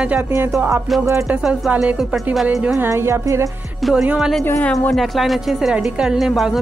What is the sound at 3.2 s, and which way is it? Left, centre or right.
Music, right.